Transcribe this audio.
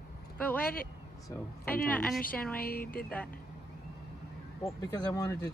But why did... So I do not understand why you did that. Well, because I wanted to